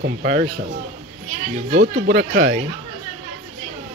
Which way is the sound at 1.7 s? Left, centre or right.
Right.